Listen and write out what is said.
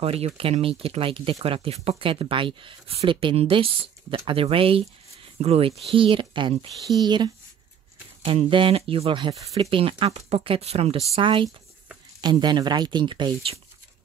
Or you can make it like decorative pocket by flipping this the other way, glue it here and here, and then you will have flipping up pocket from the side and then a writing page.